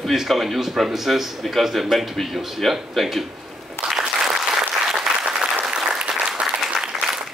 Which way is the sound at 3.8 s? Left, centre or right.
Left.